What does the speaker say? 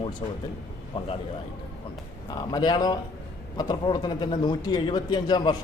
മഹോത്സവത്തിൽ പങ്കാളികളായിട്ട് ഉണ്ട്. മലയാള പത്രപ്രവർത്തനത്തിന്റെ 175-ാം വർഷം.